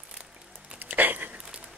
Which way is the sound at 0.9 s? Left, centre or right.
Right.